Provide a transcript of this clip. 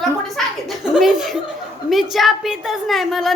कोणी सांगितलं? मी चहा पितच नाही मला.